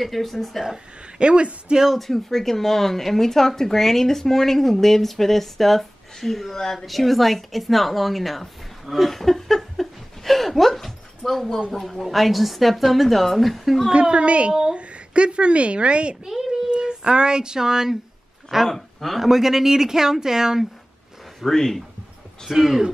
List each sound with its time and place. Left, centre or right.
0.0 s a woman's voice: centre
1.2 s a woman's voice: right
2.0 s speech: centre
6.5 s speech: centre
6.9 s a woman's voice: centre
13.9 s a woman's voice: right
14.5 s speech: right
14.8 s a woman's voice: right
16.3 s speech: centre
16.7 s speech: right
18.7 s speech: centre
19.2 s speech: centre
21.5 s speech: centre
22.6 s speech: centre